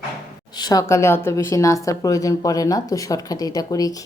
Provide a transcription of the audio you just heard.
সকালে অত বেশি নাস্তার প্রয়োজন পড়ে না, তো শর্টকাটে এটা করে।